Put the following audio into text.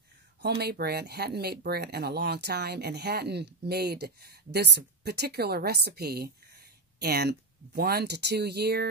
Homemade bread. Hadn't made bread in a long time and hadn't made this particular recipe in 1 to 2 years.